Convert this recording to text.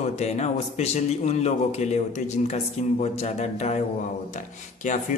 होते हैं ना, वो स्पेशली उन लोगों के लिए होते हैं जिनका स्किन बहुत ज़्यादा ड्राई हुआ होता है, या फिर।